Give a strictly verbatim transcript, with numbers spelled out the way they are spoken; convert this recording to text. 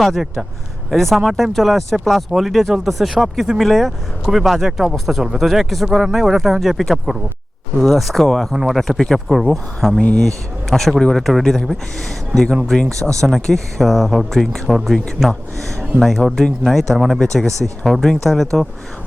বাজে একটা। এই যে সামার টাইম চলে আসছে, প্লাস হলিডে চলতেছে, সব কিছু মিলে খুবই বাজে একটা অবস্থা চলবে। তো যাই, কিছু করার নাই, অর্ডারটা এখন যে পিক আপ করবো। Let's go, এখন অর্ডারটা পিক আপ করবো আমি। আশা করি অর্ডারটা রেডি থাকবে। দেখুন ড্রিঙ্কস আছে নাকি? Hot drink, hot drink না, নাই, হট ড্রিঙ্ক নাই, তার মানে বেঁচে গেছি। হট ড্রিঙ্ক থাকলে তো।